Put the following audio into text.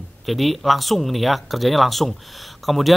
Jadi langsung nih ya, kerjanya langsung. Kemudian